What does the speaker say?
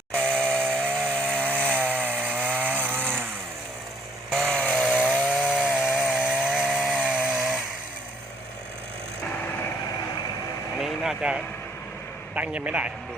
อันนี้น่าจะ ตั้งยังไม่ได้ครับดู